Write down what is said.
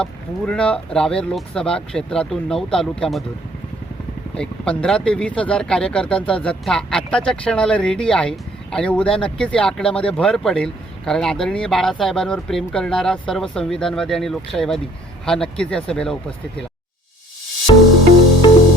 पूर्ण रावेर लोकसभा क्षेत्रातून 9 तालुक्यामधून एक 15 ते 20 हजार कार्यकर्त्यांचा जथ्था आत्ताच्या क्षणाला रेडी आहे आणि उद्या नक्कीच या आकड्यामध्ये भर पडेल, कारण आदरणीय बाळासाहेबांवर प्रेम करणारा सर्व संविधानवादी आणि लोकशाहीवादी हा नक्कीच या सभेला उपस्थित.